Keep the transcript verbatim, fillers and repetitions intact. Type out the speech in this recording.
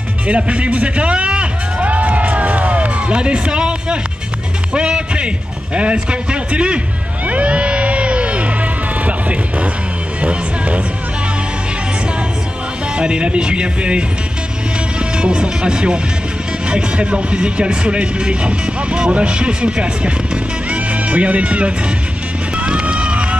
Et la public, vous êtes là? La descente. Ok. Est-ce qu'on continue? Oui. Parfait. Allez, l'ami Julien Perret. Concentration extrêmement physique, le soleil public. On a chaud sous le casque. Regardez le pilote.